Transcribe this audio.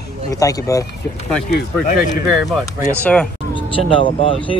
Well, thank you, buddy. Thank you. Appreciate you very much, man. Yes, sir. There's a $10 box here.